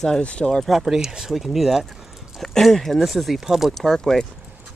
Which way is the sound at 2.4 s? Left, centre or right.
Centre.